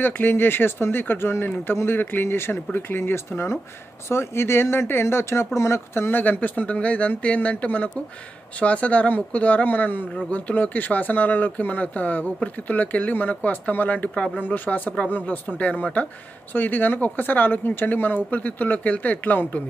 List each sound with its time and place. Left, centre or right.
0.0 s speech: left